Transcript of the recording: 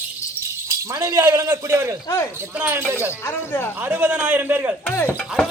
மனைவியாய் விளங்கக்கூடியவர்கள் எத்தனாயிரம் பேர்கள்? 60,000 பேர்கள்.